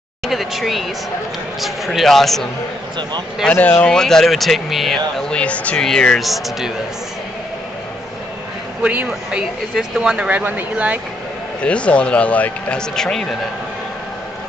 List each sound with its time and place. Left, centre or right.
0.3 s speech: centre
3.5 s speech: left
3.8 s speech: centre
5.3 s speech: centre
8.8 s speech: centre
11.6 s speech: centre